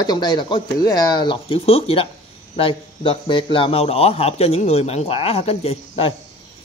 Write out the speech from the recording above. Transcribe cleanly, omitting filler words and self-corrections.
Ở trong đây là có chữ lộc chữ phước gì đó. Đây, đặc biệt là màu đỏ hợp cho những người mạng quả hả các anh chị. Đây.